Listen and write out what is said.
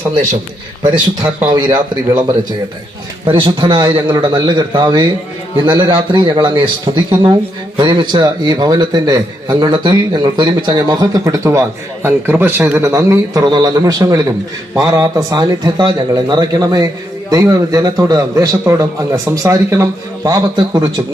സന്ദേശം പരിശുദ്ധാത്മാവ് ഈ രാത്രി വിളംബരം ചെയ്യട്ടെ. പരിശുദ്ധനായ ഞങ്ങളുടെ നല്ല കർത്താവേ, ഈ നല്ല രാത്രി ഞങ്ങൾ അങ്ങേ സ്തുതിക്കുന്നു. ഒരുമിച്ച് ഈ ഭവനത്തിന്റെ അങ്കണത്തിൽ ഞങ്ങൾക്ക് ഒരുമിച്ച് അങ്ങേ മഹത്വപ്പെടുത്തുവാൻ അങ്ങ് കൃപ ചെയ്തതിന് നന്ദി. തുടർന്നുള്ള നിമിഷങ്ങളിലും മാറാത്ത സാന്നിധ്യത്താൽ ഞങ്ങളെ നിറയ്ക്കണമേ. ദൈവ ജനത്തോടും ദേശത്തോടും അങ്ങ് സംസാരിക്കണം. പാപത്തെക്കുറിച്ചും.